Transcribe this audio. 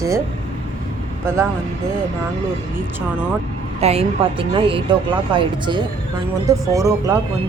இப்போ தான் வந்து பெங்களூர் ரீச் ஆனோம். டைம் பார்த்திங்கன்னா 8 o'clock ஆகிடுச்சு. நாங்கள் வந்து 4 o'clock வந்து.